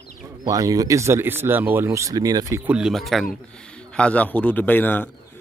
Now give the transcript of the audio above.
وأن يعز الإسلام والمسلمين في كل مكان. هذا حدود بين.